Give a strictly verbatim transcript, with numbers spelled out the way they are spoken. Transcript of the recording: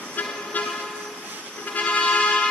(no speech)